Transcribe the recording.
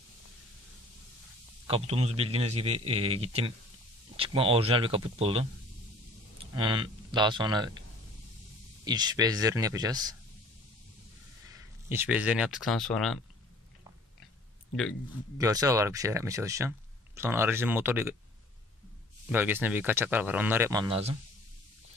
Kaputumuz bildiğiniz gibi gittim çıkma orijinal bir kaput buldum. Onun daha sonra iç bezlerini yapacağız. İç bezlerini yaptıktan sonra görsel olarak bir şeyler yapmaya çalışacağım. Sonra aracın motor bölgesinde bir kaçaklar var. Onları yapmam lazım.